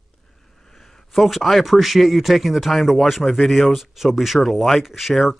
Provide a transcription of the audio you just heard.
Folks, I appreciate you taking the time to watch my videos, so be sure to like, share,